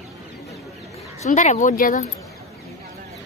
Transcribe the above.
सुंदर है बहुत ज्यादा।